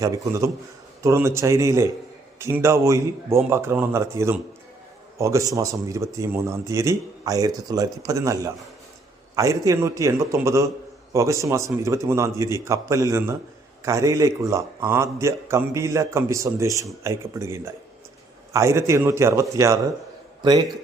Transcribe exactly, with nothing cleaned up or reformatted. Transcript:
പ്രഖ്യാപിക്കുന്നതും തുടർന്ന് ചൈനയിലെ കിങ്ഡാവോയിൽ ബോംബാക്രമണം നടത്തിയതും ഓഗസ്റ്റ് മാസം ഇരുപത്തി മൂന്നാം തീയതി ആയിരത്തി തൊള്ളായിരത്തി പതിനാലിലാണ്. ആയിരത്തി എണ്ണൂറ്റി എൺപത്തൊമ്പത് ഓഗസ്റ്റ് മാസം ഇരുപത്തിമൂന്നാം തീയതി കപ്പലിൽ നിന്ന് കരയിലേക്കുള്ള ആദ്യ കമ്പിയില്ലാ കമ്പി സന്ദേശം അയക്കപ്പെടുകയുണ്ടായി. ആയിരത്തി എണ്ണൂറ്റി അറുപത്തിയാറ് പ്രേഗ്.